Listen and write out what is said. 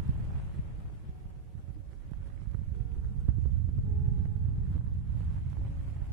(no speech)